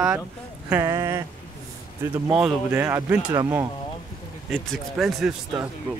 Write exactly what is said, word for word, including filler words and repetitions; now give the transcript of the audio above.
There's the malls over there. I've been to that mall. It's expensive stuff, but.